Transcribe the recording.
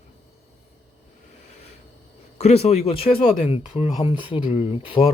그래서 이거 최소화된 불함수를 구하라.